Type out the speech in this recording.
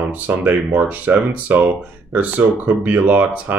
Sunday, March 7th. So there still could be a lot of time.